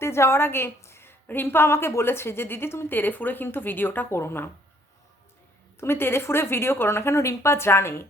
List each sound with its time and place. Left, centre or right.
0.0 s a woman's voice: left
5.8 s a woman's voice: left